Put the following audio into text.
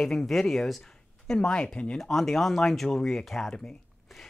Videos, in my opinion, on the Online Jewelry Academy.